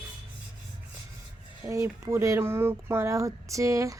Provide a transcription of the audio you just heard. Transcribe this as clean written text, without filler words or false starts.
এই পুরের মুখ মারা হচ্ছে।